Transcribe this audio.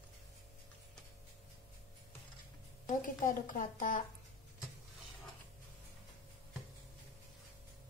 Lalu kita aduk rata.